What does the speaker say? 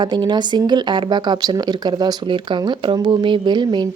பார்த்தீங்கன்னா single airbag option இருக்கிறதா சொல்லியிருக்காங்க. ரொம்பவுமே வெல்.